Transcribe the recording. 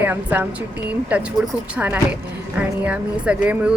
आमची team Touchwood खूप छान आहे आणि आम्ही सगळे मिळून.